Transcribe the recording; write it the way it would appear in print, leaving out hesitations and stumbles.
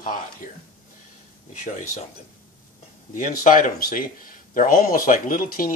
Hot here. Let me show you something. The inside of them, see? They're almost like little teeny